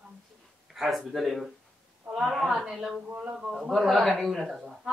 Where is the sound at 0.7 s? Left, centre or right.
Centre.